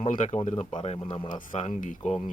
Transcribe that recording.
നമ്മളിതൊക്കെ വന്നിരുന്ന് പറയുമ്പോൾ നമ്മളെ സംഗി കോങ്ങി.